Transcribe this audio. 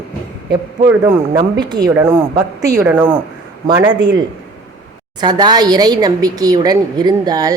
எப்பொழுதும் நம்பிக்கையுடனும் பக்தியுடனும் மனதில் சதா இறை நம்பிக்கையுடன் இருந்தால்.